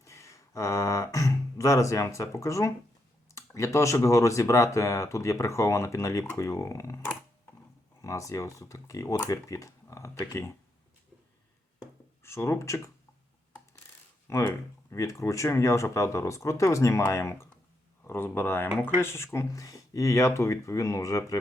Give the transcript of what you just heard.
Зараз я вам це покажу. Для того, щоб його розібрати, тут є прихована під наліпкою. У нас є ось тут такий отвір під такий шурупчик. Ми відкручуємо, я вже, правда, розкрутив, знімаємо, розбираємо кришечку. І я тут, відповідно, вже при